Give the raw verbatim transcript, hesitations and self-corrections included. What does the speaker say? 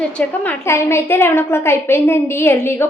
వచ్చాక మా టైం అయితే లెవెన్ ఓ క్లాక్ అయిపోయిందండి. ఎర్లీగా.